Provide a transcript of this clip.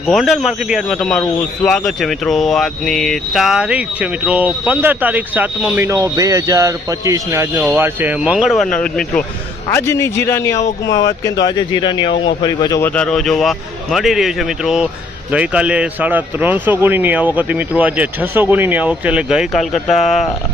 Gondal market યાર્ડમાં તમારું સ્વાગત છે મિત્રો. આજની તારીખ છે મિત્રો 15 તારીખ, સાતમો મહિનો 2025ને આજનો વાર છે મંગળવારના રોજ. મિત્રો, આજની જીરાની આવકમાં વાત કરીએ તો આજે જીરાની આવકમાં ફરી પાછો વધારો જોવા મળી રહ્યો છે મિત્રો. ગઈકાલે 350 ગુણીની આવક હતી મિત્રો, આજે 600 ગુણીની આવક છે, એટલે ગઈકાલ કરતાં.